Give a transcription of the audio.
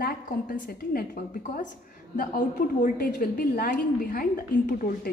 Lag compensating network, because the output voltage will be lagging behind the input voltage.